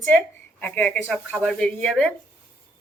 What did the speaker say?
একে একে সব খাবার বেরিয়ে যাবে।